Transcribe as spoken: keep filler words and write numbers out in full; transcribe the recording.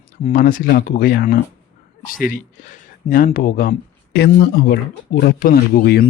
മനസ്സിലാക്കുകയാണ്. ശരി, ഞാൻ പോകാം എന്ന് അവൾ ഉറപ്പ് നൽകുകയും.